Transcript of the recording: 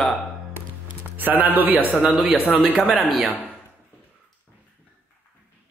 Sta andando via, sta andando via, sta andando in camera mia.